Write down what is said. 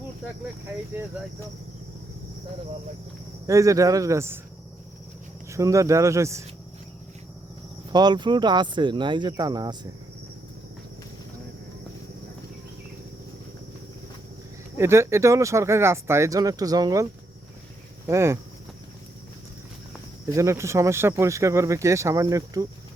থাকলে খাইতে যাইতাম, তাহলে ভালো লাগতো। এই যে ঢেঁড়স গাছ, সুন্দর ঢেঁড়স হয়েছে। ফল ফ্রুট আছে, নাই যে তা না, আছে। এটা এটা হলো সরকারি রাস্তা, এর জন্য একটু জঙ্গল, হ্যাঁ, এই জন্য একটু সমস্যা। পরিষ্কার করবে কে? সামান্য একটু।